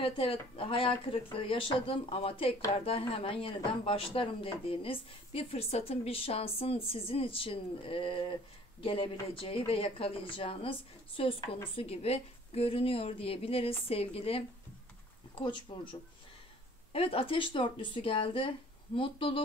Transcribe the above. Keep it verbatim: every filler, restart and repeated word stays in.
Evet evet hayal kırıklığı yaşadım ama tekrardan hemen yeniden başlarım dediğiniz bir fırsatın, bir şansın sizin için e, gelebileceği ve yakalayacağınız söz konusu gibi görünüyor diyebiliriz sevgili Koç burcu. Evet, ateş dörtlüsü geldi. Mutluluk.